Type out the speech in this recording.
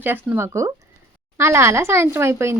చేస్తుంది మాకు. అలా అలా సాయంత్రం అయిపోయింది.